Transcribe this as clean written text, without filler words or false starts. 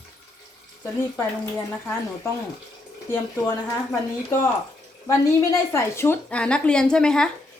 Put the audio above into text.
จะรีบไปโรงเรียนนะคะ หนูต้องเตรียมตัวนะคะ วันนี้ไม่ได้ใส่ชุดนักเรียนใช่ไหมคะ?